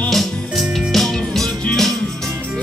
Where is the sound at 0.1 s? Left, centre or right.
Centre.